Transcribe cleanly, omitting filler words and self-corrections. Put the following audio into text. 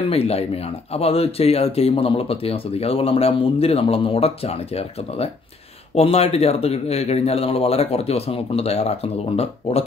ഗുണമേന്മയില്ലായ്മയാണ്. അപ്പോൾ അത് ചെയ്യുമ്പോൾ നമ്മൾ പ്രത്യേകം ശ്രദ്ധിക്കുക. അതുപോലെ നമ്മുടെ ആ മുന്തിരി നമ്മളൊന്ന് ഉടച്ചാണ് ചേർക്കുന്നത്. ഒന്നായിട്ട് ചേർത്ത് കഴിഞ്ഞാൽ നമ്മൾ വളരെ കുറച്ച് ദിവസങ്ങൾ കൊണ്ട് തയ്യാറാക്കുന്നത് കൊണ്ട്.